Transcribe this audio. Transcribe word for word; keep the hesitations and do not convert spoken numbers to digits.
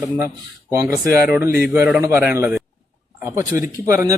കോൺഗ്രസ്സുകാരോടും ലീഗുകാരോടാണ് പറയാനുള്ളത്. അപ്പൊ ചുരുക്കി പറഞ്ഞ.